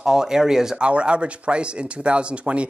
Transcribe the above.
All areas. Our average price in 2020